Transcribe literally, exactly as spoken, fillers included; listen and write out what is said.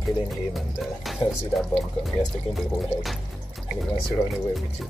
Killing him, and uh, see that bum come. He has taken the whole head and he wants to run away with it.